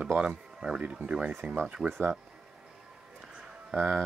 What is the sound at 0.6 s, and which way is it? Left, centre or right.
Speech, centre.